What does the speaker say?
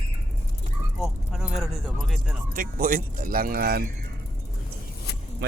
Oh, ano meron dito? Bakit ano? Checkpoint, alangan.